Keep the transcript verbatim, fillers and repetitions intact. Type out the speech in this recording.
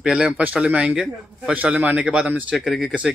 पहले हम फर्स्ट वाले में आएंगे, फर्स्ट वाले में आने के बाद हम इस चेक करेंगे कैसे।